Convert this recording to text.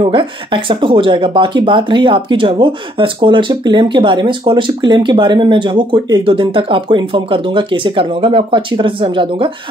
होगा, एक्सेप्ट हो जाएगा। बाकी बात रही आपकी जो है वो स्कॉलरशिप क्लेम के बारे में। स्कॉलरशिप क्लेम के बारे में मैं जो है वो 1-2 दिन तक आपको इन्फॉर्म कर दूंगा कैसे करना होगा, मैं आपको अच्छी तरह से समझा दूंगा।